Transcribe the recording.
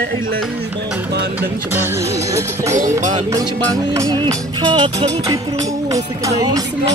ឥឡូវបងបានដឹងច្បាស់បងបានដឹងច្បាស់ថាខឹងពីព្រោះសេចក្តីស្នេហ៍។